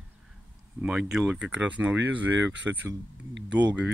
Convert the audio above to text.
Могила как раз на въезде. Я ее, кстати, долго